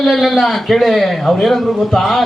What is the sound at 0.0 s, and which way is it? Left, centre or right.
A man's voice, centre.